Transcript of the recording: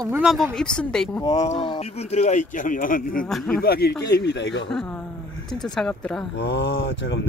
물만 보면 입순대. 와, 1분 들어가 있게 하면 1박 2일 게임이다 이거. 아, 진짜 차갑더라. 와, 차갑네.